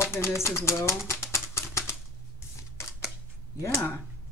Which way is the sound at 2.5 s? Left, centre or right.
Left.